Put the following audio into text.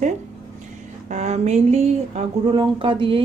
Mainly গুঁড়ো লঙ্কা দিয়েই।